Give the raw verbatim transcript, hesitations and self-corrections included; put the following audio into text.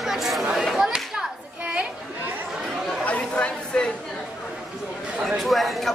Well, it does, okay? Are you trying to say you two are a couple?